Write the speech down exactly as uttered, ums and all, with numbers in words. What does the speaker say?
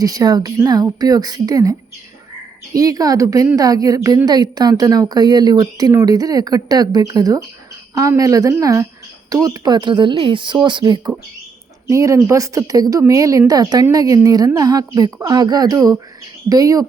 ಶಾವಿಗೆನ ಉಪಯೋಗಿಸಿದ್ದೇನೆ. ಈಗ ಅದು ಬೆಂದಾಗಿ ಬೆಂದಾಯಿತಾ ಅಂತ ನಾವು ಕೈಯಲ್ಲಿ ಒತ್ತಿ ನೋಡಿದರೆ ಕಟ್ಟಾಗಬೇಕದು. ಆಮೇಲೆ ಅದನ್ನು ತೂತು ಪಾತ್ರದಲ್ಲಿ ಸೋಸಬೇಕು. ನೀರನ್ನು ಬಸಿದು ತೆಗೆದು ಮೇಲಿಂದ ತಣ್ಣಗಿನ ನೀರನ್ನು ಹಾಕಬೇಕು. ಆಗ ಅದು ಬೇಯೋ.